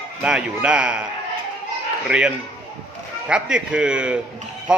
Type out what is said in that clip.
น่าอยู่น่า เรียน ครับนี่คือ